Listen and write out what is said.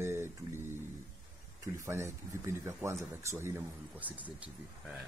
Tulifanya vipindi vya kwanza vya Kiswahili ambavyo vilikuwa Citizen TV.